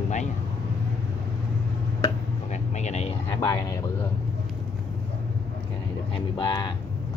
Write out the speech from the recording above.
Mấy. Ok, mấy cái này 23, cái này là bự hơn. Cái này được 23.